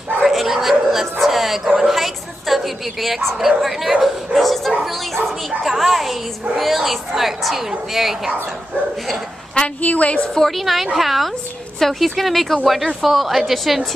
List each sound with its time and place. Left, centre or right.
0.2 s dog: centre
1.2 s music: centre
1.8 s a woman's voice: centre
9.8 s a woman's voice: left
10.3 s a woman's voice: centre